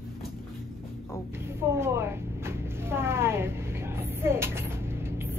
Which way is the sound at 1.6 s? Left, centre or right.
Centre.